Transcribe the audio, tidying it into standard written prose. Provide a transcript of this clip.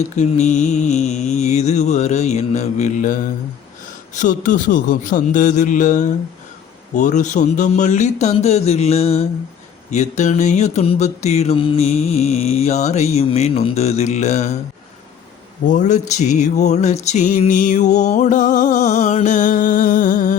எனக்கு நீ இதுவரை என்னவில்லை, சொத்து சுகம் தந்ததில்லை, ஒரு சொந்தமல்லி தந்ததில்லை. எத்தனையோ துன்பத்திலும் நீ யாரையுமே நொந்ததில்லை. ஒளச்சி ஒளச்சி நீ ஓடான.